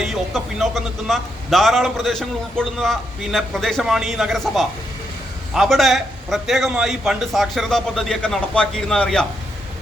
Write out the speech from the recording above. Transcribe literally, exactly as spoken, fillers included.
ഒക്കെ പിന്നോക്കം നിൽക്കുന്ന ധാരാളം പ്രദേശങ്ങൾ ഉൾക്കൊള്ളുന്ന പിന്നെ പ്രദേശമാണ് ഈ നഗരസഭ. അവിടെ പ്രത്യേകമായി പണ്ട് സാക്ഷരതാ പദ്ധതിയൊക്കെ നടപ്പാക്കിയിരുന്ന അറിയാം.